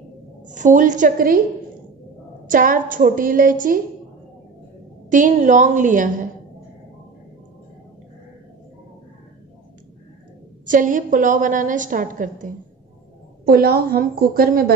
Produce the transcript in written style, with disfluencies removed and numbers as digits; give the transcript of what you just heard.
फूल चक्री, 4 छोटी इलायची, 3 लौंग लिया है। चलिए पुलाव बनाना स्टार्ट करते हैं। पुलाव हम कुकर में।